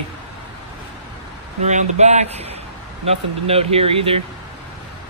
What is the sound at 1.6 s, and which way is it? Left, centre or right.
Speech, centre.